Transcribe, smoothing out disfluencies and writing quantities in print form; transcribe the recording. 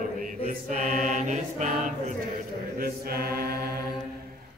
This van is bound for territory. This van.